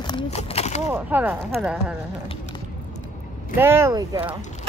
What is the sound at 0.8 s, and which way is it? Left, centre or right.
Speech, centre.